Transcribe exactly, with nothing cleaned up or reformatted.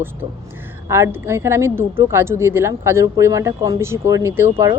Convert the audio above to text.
পোস্ত। আর এখানে আমি দুটো কাজু দিয়ে দিলাম। কাজুর পরিমাণটা কম বেশি করে নিতেও পারো।